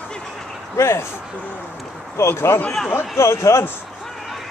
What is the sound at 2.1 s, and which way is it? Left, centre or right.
Speech, left.